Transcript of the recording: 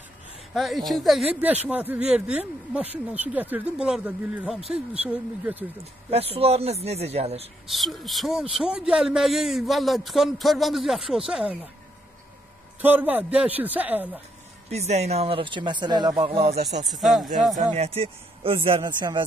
Hə, ikinci də 5 manatı verdim, maşından su gətirdim. Bunlar da bilir hamısı, suyu götürdüm. Bəs sularınız necə gəlir? Suyun gəlməyi, vallahi torbamız yaxşı olsa əla. Torba dəyişilsə əla. Biz də inanırıq ki, məsələ ilə bağlı Azərsualtı Cəmiyyəti öz üzərinə düşən.